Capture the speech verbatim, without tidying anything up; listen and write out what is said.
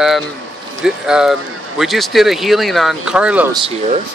Um, th- um, we just did a healing on Carlos here.